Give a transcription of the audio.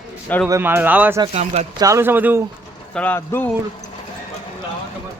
નટુભાઈ માલ લાવે છે, કામકાજ ચાલુ છે બધું તળા દૂર.